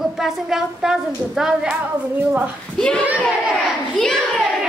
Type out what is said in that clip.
Passing out thousands of dollars out of a new law. You get.